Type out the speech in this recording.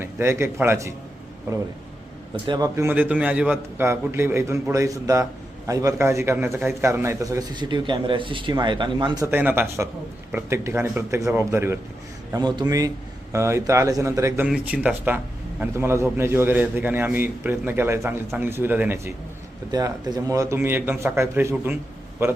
त्या एक एक फळाची, बरोबर आहे. तर त्या बाबतीमध्ये तुम्ही अजिबात कुठली इथून पुढेही सुद्धा अजिबात काळजी करण्याचं काहीच कारण नाही. तर सगळं CCTV camera system आहेत आणि माणसं तैनात असतात प्रत्येक ठिकाणी, प्रत्येक जबाबदारीवरती. त्यामुळे तुम्ही इथं आल्याच्या नंतर एकदम निश्चिंत असता आणि तुम्हाला झोपण्याची वगैरे या ठिकाणी आम्ही प्रयत्न केला आहे चांगली चांगली सुविधा देण्याची. तर त्याच्यामुळं तुम्ही एकदम सकाळी फ्रेश उठून परत.